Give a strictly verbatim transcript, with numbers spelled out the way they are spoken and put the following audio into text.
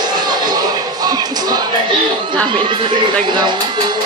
Sabi na sa Instagram.